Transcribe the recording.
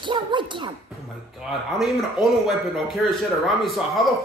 Get a weapon. Oh my god, I don't even own a weapon or carry shit around me, so how the